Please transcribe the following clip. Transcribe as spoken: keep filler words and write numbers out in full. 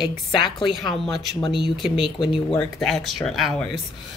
Exactly how much money you can make when you work the extra hours.